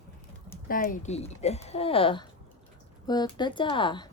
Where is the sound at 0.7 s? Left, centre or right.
Left.